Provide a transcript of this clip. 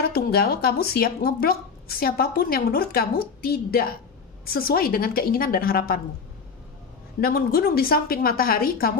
Tunggal, kamu siap ngeblok siapapun yang menurut kamu tidak sesuai dengan keinginan dan harapanmu. Namun gunung di samping matahari, kamu